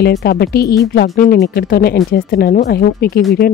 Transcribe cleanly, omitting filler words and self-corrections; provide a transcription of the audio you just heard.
లేదు కాబట్టి ఈ వ్లాగ్ని నేను ఇక్కడితోనే ఎండ్ చేస్తున్నాను. I hope మీకు ఈ వీడియో